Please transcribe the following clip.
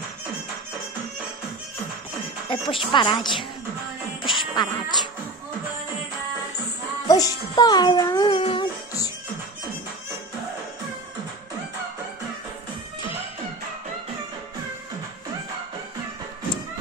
Pushparaj, Pushparaj, Pushparaj.